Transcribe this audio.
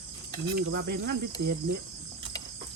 มึงก็ว่าเป็นงานพิเศษเนี่ย